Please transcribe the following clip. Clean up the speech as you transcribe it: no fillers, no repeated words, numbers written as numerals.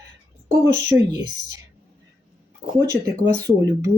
В кого що є. Хочете квасолю?